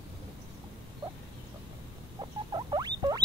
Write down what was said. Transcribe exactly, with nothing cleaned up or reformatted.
(no speech)